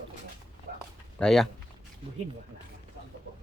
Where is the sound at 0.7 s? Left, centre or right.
Right.